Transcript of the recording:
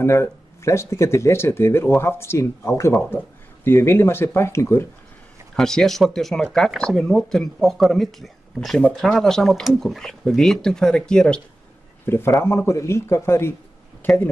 Þannig að flestir geti lesið þetta yfir og haft sín áhrif á þetta. Því við viljum að þessi bæklingur, hann sé svolítið svona gagn sem við notum okkar á milli og sem að tala sama tungumál. Við vitum hvað er að gerast fyrir framan okkur, líka hvað er í keðjunni.